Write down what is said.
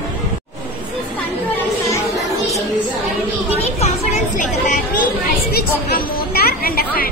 This is controlling. We need components like a battery, a switch, a motor and a fan.